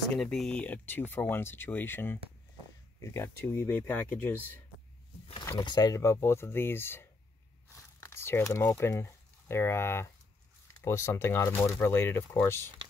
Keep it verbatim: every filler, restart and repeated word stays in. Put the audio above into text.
It's gonna be a two for one situation. We've got two eBay packages. I'm excited about both of these. Let's tear them open. They're uh, both something automotive related, of course.